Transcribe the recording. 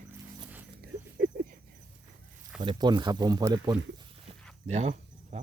พอได้ป่นครับผมพอได้ป่น เดี๋ยว